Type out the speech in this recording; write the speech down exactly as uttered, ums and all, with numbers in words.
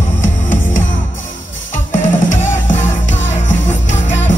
I met a bird last night, she was stuck.